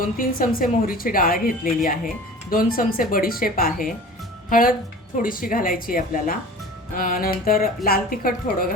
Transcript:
2-3 चमचे मोहरीची डाळ घेतलेली आहे, 2 चमचे बडीशेप आहे, हळद थोडीशी घालायची आहे आपल्याला, नंतर लाल तिखट थोडं.